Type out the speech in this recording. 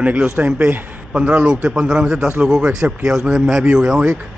करने के लिए। उस टाइम पे 15 लोग थे, 15 में से 10 लोगों को एक्सेप्ट किया, उसमें से मैं भी हो गया हूँ एक।